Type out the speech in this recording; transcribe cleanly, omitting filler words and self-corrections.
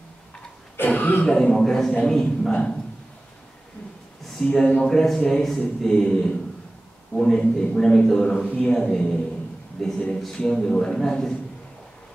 O qué es la democracia misma, si la democracia es una metodología de selección de gobernantes.